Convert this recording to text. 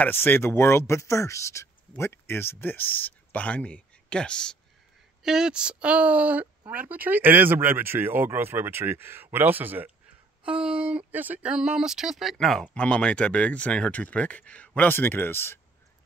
How to save the world. But first, what is this behind me? Guess. It's a redwood tree? It is a redwood tree, old growth redwood tree. What else is it? Is it your mama's toothpick? No, my mama ain't that big. This ain't her toothpick. What else do you think it is?